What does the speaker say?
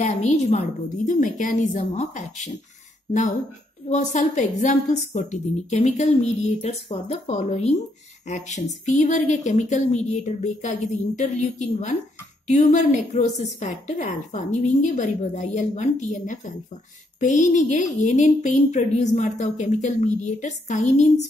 Damage ಮಾಡ್ಬೋದು. ಇದು mechanism of action. ನಾವು ಸ್ವಲ್ಪ ಎಕ್ಸಾಂಪಲ್ಸ್ ಕೊಟ್ಟಿದ್ದೀನಿ. Chemical mediators for the following actions. ಫೀವರ್ಗೆ chemical mediator ಬೇಕಾಗಿದೆ interleukin 1, tumour necrosis factor alpha. ನೀವು ಹಿಂಗೆ ಬರಿಬೋದು IL-1 TNF alpha. ಪೇಯ್ನಿಗೆ ಏನೇನು ಪೇಯ್ನ್ ಪ್ರೊಡ್ಯೂಸ್ ಮಾಡ್ತಾವೆ ಕೆಮಿಕಲ್ ಮೀಡಿಯೇಟರ್ಸ್? ಕೈನಿನ್ಸ್.